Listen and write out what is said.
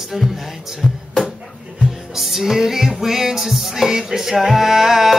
The nighttime. City winks its sleepless eyes.